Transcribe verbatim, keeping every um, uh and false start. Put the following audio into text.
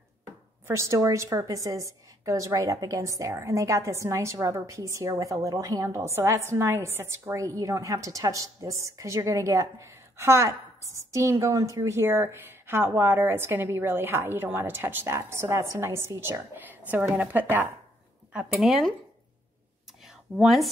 For storage purposes, goes right up against there. And they got this nice rubber piece here with a little handle. So that's nice. That's great. You don't have to touch this 'cause you're gonna get hot steam going through here, hot water. It's gonna be really hot. You don't wanna touch that. So that's a nice feature. So we're gonna put that up and in. Once